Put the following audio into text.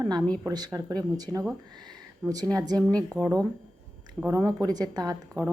নামিয়ে পরিষ্কার করে মুছে নেবো। মুছে নিয়ে আর যেমনি গরমও পড়েছে, তাঁত গরম।